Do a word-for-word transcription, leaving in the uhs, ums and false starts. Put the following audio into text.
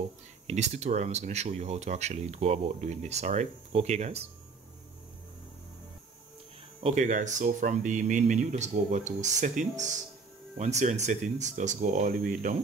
In this tutorial, I'm just gonna show you how to actually go about doing this. All right, okay guys. Okay guys, so from the main menu, just go over to settings. Once you're in settings, just go all the way down.